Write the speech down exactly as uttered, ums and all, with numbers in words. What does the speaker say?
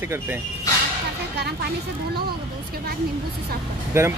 करते हैं? साफ करते गर्म पानी से धो लो, तो उसके बाद नींबू से साफ करो। गर्म।